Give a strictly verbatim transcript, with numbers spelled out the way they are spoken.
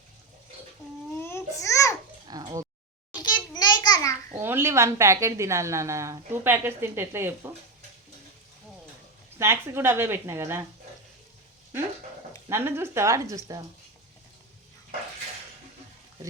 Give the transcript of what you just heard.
Only one packet తినాలి నాన్న. Two packets తింటే ఎట్లా చెప్పు? స్నాక్స్ కూడా అవే పెట్టినా కదా. ఉం? నన్ను చూస్తావా, అటు చూస్తావా?